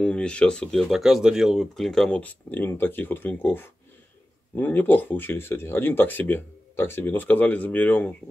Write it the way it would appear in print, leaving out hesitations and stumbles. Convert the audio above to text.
Мне сейчас вот я заказ доделываю по клинкам, вот именно таких вот клинков. Ну, неплохо получились, кстати. Один так себе, так себе. Но сказали, заберем.